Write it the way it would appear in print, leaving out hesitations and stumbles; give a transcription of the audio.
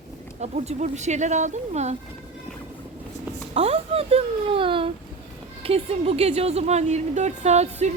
Abur cubur bir şeyler aldın mı? Almadın mı? Kesin bu gece o zaman 24 saat sürmez.